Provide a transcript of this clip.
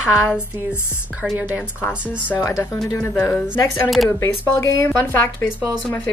Has these cardio dance classes, so I definitely want to do one of those. Next, I want to go to a baseball game. Fun fact, baseball is one of my